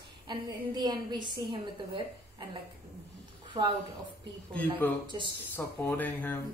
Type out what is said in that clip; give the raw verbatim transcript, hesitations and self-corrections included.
And in the end, we see him with the whip and like crowd of people, people like just supporting him.